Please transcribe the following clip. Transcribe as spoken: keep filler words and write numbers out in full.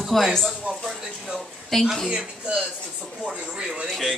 Of course. I just want to first let you know I'm Thank you. here because the support is real. It ain't.